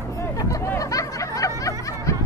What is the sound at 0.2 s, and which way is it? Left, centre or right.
Hubbub, left.